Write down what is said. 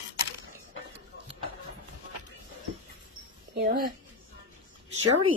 Yeah. She already